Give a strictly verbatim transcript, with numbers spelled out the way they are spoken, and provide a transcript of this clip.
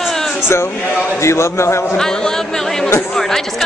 So, do you love Mel Hambelton Ford? I love Mel Hambelton Ford. I just got